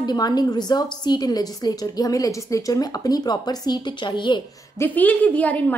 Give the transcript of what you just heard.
Demanding reserve seat in legislature, कि हमें legislature में अपनी प्रॉपर सीट चाहिए। They feel कि we are in.